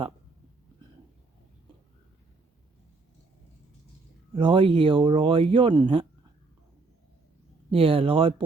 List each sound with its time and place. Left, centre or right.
4.4 s speech: centre
7.7 s speech: centre